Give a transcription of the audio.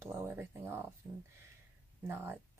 Blow everything off and not